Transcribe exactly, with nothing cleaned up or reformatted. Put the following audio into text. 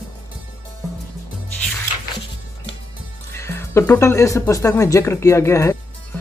तो टोटल इस पुस्तक में जिक्र किया गया है।